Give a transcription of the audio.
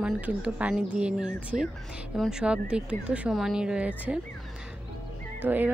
কিন্তু পানি দিয়ে নিয়েছি এবং সব দিক কিন্তু সমানই রয়েছে। তো এবার।